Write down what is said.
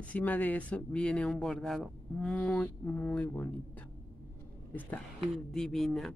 Encima de eso viene un bordado muy, muy bonito. Está divina.